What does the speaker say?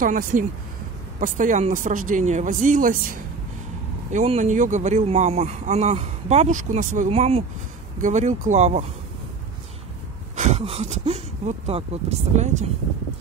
Она с ним постоянно с рождения возилась. И он на нее говорил «мама». Она бабушку, на свою маму говорил «Клава». Вот так вот, представляете?